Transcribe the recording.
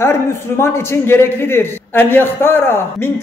Her Müslüman için gereklidir. En yehtara min.